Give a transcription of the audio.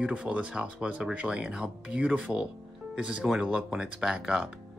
Beautiful this house was originally and how beautiful this is going to look when it's back up.